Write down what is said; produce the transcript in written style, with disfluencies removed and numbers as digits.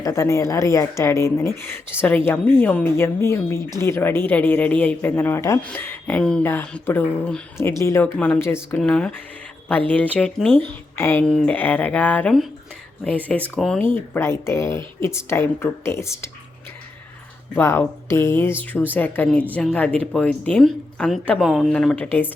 తను ఎలా రియాక్ట్ అయ్యిందని చూసారా. Yummy yummy yummy yummy idli ready ready ready అయిపోయిందనమాట. అండ్ ఇప్పుడు ఇడ్లీలోకి మనం చేసుకున్న పల్లీల చట్నీ అండ్ ఎర్రగారం వేసేసుకొని ఇప్పుడైతే it's time to taste. Wow, taste చూసాక నిజంగా అదిరిపోయిద్ది, అంత బాగుందనమాట టేస్ట్.